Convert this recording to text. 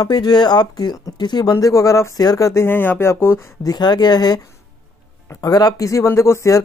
पे जो है आप किसी बंदे को अगर आप शेयर करते हैं, यहाँ पे आपको दिखाया गया है, अगर आप किसी बंदे को शेयर।